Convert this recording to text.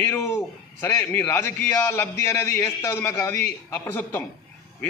మీరు సరే, మీ రాజకీయ లబ్ధి అనేది వేస్తుంది మాకు, అది అప్రస్తుతం.